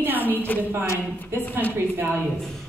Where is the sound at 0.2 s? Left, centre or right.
Left.